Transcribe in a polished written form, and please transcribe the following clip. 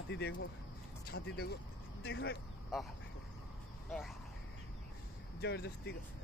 छाती देखो, छाती देखो, देख रहे जबरदस्ती का।